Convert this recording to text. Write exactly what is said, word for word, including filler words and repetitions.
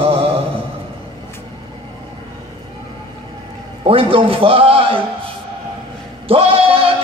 Ou então faz. Toque.